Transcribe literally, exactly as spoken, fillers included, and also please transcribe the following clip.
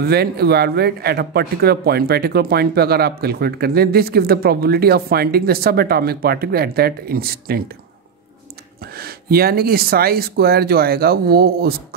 When evaluate at a particular point, particular point पे अगर आप कैलकुलेट करते हैं, this give the probability of finding the subatomic particle at that instant. यानी कि साई स्क्वायर जो आएगा वो उसका।